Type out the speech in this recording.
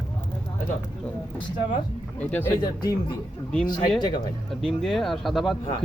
এটা আবার এটা এই যে ডিম দিয়ে। 60 ডিম দিয়ে টাকা ভাই। ডিম দিয়ে আর সাদা ভাত। হ্যাঁ।